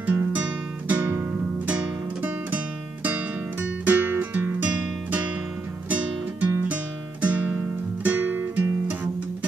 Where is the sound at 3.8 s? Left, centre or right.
Right.